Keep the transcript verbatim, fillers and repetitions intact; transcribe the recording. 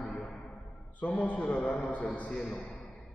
Somos ciudadanos del cielo.